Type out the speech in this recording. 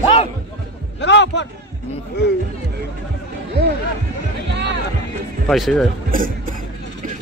Paise jai.